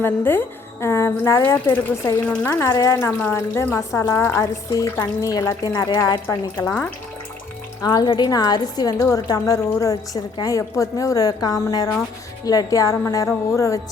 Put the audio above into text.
வந்து நிறையா பேருக்கு செய்யணுன்னா நிறையா நம்ம வந்து மசாலா, அரிசி, தண்ணி எல்லாத்தையும் நிறையா ஆட் பண்ணிக்கலாம். ஆல்ரெடி நான் அரிசி வந்து ஒரு டம்ளர் ஊற வச்சுருக்கேன். எப்போதுமே ஒரு 1/4 மணி நேரம் இல்லாட்டி அரை மணி நேரம் ஊற வச்சு.